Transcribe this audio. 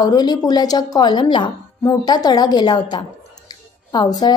वावरोली पुलाच्या कॉलमला मोठा तडा गेला होता. पावसाळ्यात.